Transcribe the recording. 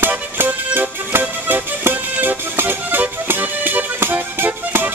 (no speech)